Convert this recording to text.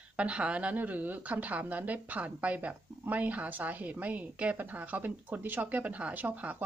ปัญหานั้นหรือคำถามนั้นได้ผ่านไปแบบไม่หาสาเหตุไม่แก้ปัญหาเขาเป็นคนที่ชอบแก้ปัญหาชอบหาคว